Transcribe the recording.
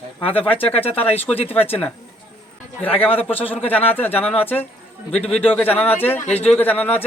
আমাদের বাচ্চা কাচ্চা তারা স্কুল যেতে পারছে না। এর আগে আমাদের প্রশাসনকে জানানো আছে, বিডিওকে জানানো আছে, এসডিওকে জানানো আছে।